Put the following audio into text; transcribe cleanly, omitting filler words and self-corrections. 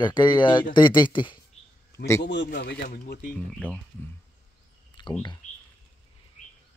Cái ti. Mình có bơm rồi, bây giờ mình mua ti. Ừ, đúng. Ừ. Cũng được.